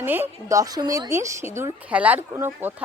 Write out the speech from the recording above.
দশমীর দিন সিঁদুর খেলার কোনো প্রথা।